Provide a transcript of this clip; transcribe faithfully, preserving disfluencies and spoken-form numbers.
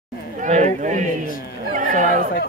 No Wait, no one's image. even. So I was like.